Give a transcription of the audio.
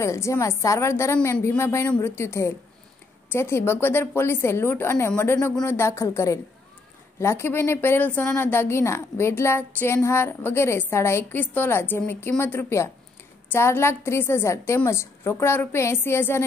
જેમાં સારવાર દરમિયાન ભીમાભાઈનું મૃત્યુ થયેલ, જેથી બગવદર પોલીસે લૂંટ અને મર્ડરનો ગુનો દાખલ કરેલ. લાખીબેને પહેરેલ સોનાના દાગીના, વેડલા, ચેનહાર વગેરે 21.5 તોલા, જેમની કિંમત રૂપિયા 4,30,000 તેમજ રોકડા રૂપિયા 80,000.